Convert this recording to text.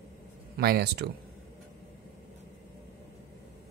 -2.